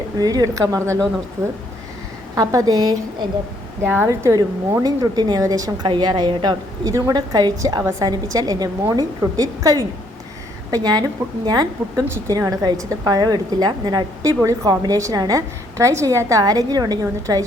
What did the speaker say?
Video എടുക്കാൻ മറന്നല്ലോ എന്ന് ഓർത്തത്. അപ്പോൾ അതേ എന്റെ രാവിലത്തെ ഒരു മോർണിംഗ് റുട്ടീൻ ഏകദേശം കഴിയാറായി കേട്ടോ. ഇതും കൂടെ കഴിച്ച് അവസാനിപ്പിച്ചാൽ എന്റെ മോർണിംഗ് റുട്ടീൻ കഴിഞ്ഞു. അപ്പം ഞാൻ പുട്ടും ചിക്കനുമാണ് കഴിച്ചത്, പഴം എടുത്തില്ല. നല്ല അടിപൊളി കോമ്പിനേഷനാണ്. ട്രൈ ചെയ്യാത്ത ആരെങ്കിലും ഉണ്ടെങ്കിൽ ഒന്ന് ട്രൈ.